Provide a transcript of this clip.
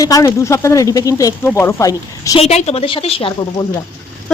কারণে 2 সপ্তাহ ধরে ডিপে কিন্তু একটুও বরফ হয়নি, সেইটাই তোমাদের সাথে শেয়ার করবো বন্ধুরা। তো।